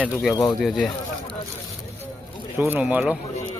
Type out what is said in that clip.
રૂપિયા ભાવ થયો છે. ટુનો માલો.